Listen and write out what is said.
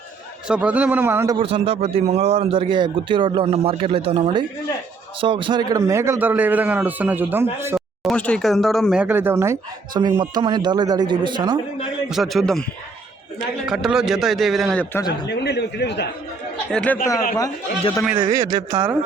So ప్రతిదీ మనం అనంతపూర్ సంత ప్రతి మంగళవారం జరిగే గుత్తి రోడ్లో ఉన్న మార్కెట్లో అయితే ఉన్నామండి. సో ఒకసారి ఇక్కడ మేకల ధరలు ఏ విధంగా నడుస్తున్నాయో చూద్దాం. సో ఆల్మోస్ట్ ఇక్కడ అంతా కూడా మేకలు అయితే ఉన్నాయి. సో మీకు మొత్తం అన్ని ధరలు అయితే అడిగి చూపిస్తాను, ఒకసారి చూద్దాం. కట్టలో జత అయితే ఏ విధంగా చెప్తున్నారు చూద్దాం. ఎట్లా చెప్తున్నారు జత మీద ఇవి ఎట్లా చెప్తున్నారు?